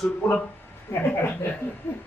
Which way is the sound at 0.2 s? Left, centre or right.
Centre.